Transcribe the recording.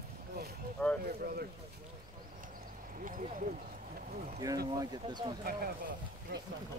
All right. Hey, brother. You don't want to get this one. I have a.